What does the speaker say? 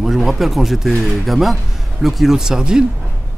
Moi, je me rappelle quand j'étais gamin, le kilo de sardines,